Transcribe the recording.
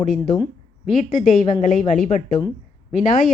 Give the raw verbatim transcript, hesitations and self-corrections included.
முடிந்தும் வீட்டு தெய்வங்களை வழிபட்டும் விநாயகர்.